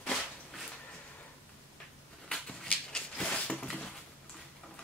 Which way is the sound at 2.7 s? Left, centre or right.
Centre.